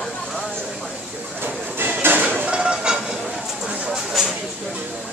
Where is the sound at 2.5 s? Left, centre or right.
Centre.